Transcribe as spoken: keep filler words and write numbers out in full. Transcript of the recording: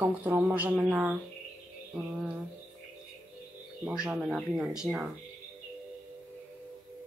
Którą możemy na, mm, możemy nawinąć na.